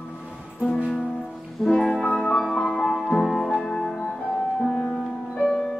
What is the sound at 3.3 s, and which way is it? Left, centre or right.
Music, centre.